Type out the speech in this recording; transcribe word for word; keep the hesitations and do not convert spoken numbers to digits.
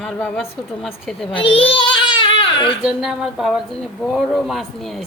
আমার বাবা ছোট মাছ খেতে পারে না, এই জন্য আমার বাবার জন্য বড় মাছ নিয়ে।